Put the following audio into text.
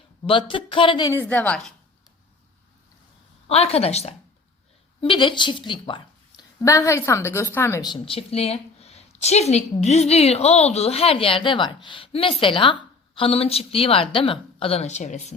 Batı Karadeniz'de var. Arkadaşlar, bir de çiftlik var. Ben haritamda göstermemişim çiftliği. Çiftlik düzlüğün olduğu her yerde var. Mesela hanımın çiftliği var, değil mi? Adana çevresinde.